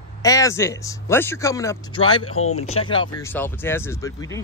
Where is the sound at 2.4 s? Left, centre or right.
Left.